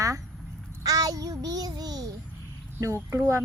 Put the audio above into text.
Are you busy? หนูกลัว